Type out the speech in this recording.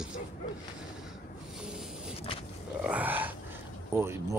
Ой.